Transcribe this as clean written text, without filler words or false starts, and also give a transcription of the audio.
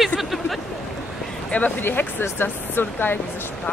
Ja, aber für die Hexe ist das so geil, diese Sprache.